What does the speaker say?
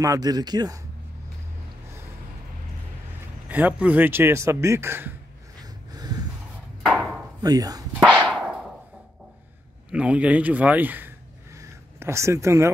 Madeira aqui, ó. Reaproveitei essa bica. Aí, ó. Na onde a gente vai tá sentando ela.